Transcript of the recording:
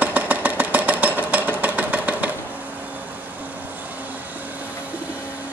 (no speech)